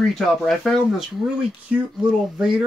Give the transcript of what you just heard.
Treetopper. I found this really cute little Vader.